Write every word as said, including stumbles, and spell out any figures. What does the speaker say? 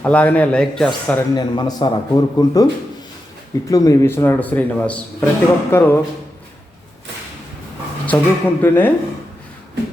అలాగనే లైక్ చేస్తారని నేను మనసారా కోరుకుంటూ ఇట్లు మీ విశ్వనాథుడు శ్రీనివాస్. ప్రతి ఒక్కరూ చదువుకుంటూనే.